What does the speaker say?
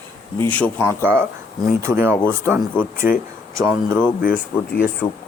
বৃষ ফাঁকা, মিথুনে অবস্থান করছে চন্দ্র, বৃহস্পতি ও শুক্র।